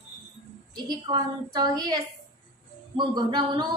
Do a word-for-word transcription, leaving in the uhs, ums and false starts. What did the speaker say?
Iki kanca iki wis mungguhno ngono.